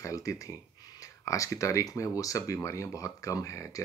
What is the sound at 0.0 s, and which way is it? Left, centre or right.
Speech, left.